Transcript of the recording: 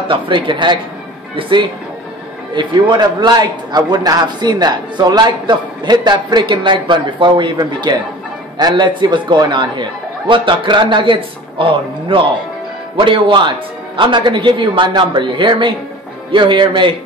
The freaking heck? You see? If you would have liked, I wouldn't have seen that. So hit that freaking like button before we even begin. And let's see what's going on here. What the Crunuggets? Oh no. What do you want? I'm not gonna give you my number, you hear me? You hear me?